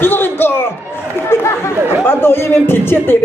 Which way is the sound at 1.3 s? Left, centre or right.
Left.